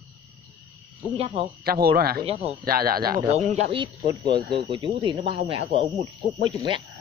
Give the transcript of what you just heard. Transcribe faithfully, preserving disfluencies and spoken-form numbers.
Cũng giáp hồ. Giáp hồ luôn hả? Cũng giáp hồ. Dạ dạ dạ. Nhưng mà của ông giáp ít, của của của, của chú thì nó bao mẹ của ông một khúc mấy chục mét.